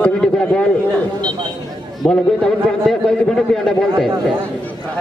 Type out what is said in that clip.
Committee कोड़ा ball अगुई तबन पे अंते कोई की बनु पे अंडे बॉल ते।